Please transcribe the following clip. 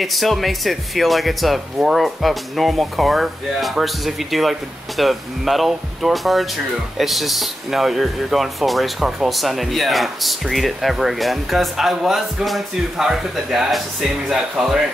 It still makes it feel like it's a normal car. Yeah. Versus if you do like the metal door cards. True. It's just, you know, you're going full race car, full send, and you can't street it ever again. Because I was going to powder coat the dash the same exact color.